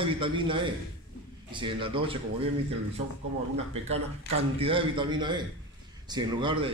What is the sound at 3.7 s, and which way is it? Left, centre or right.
A man's voice, centre.